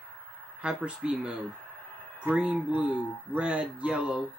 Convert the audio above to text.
Hyperspeed mode. Green, blue, red, yellow,